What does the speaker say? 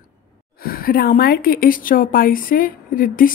रामायण की इस चौपाई से रिद्धि।